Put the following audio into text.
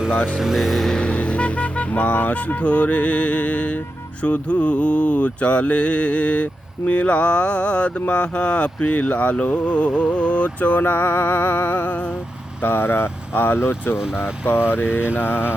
আসলে মাস ধরে শুধু চলে মিলাদ মাহফিল আলোচনা, তারা আলোচনা করে না।